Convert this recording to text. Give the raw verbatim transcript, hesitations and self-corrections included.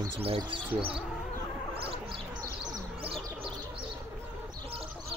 Some eggs too.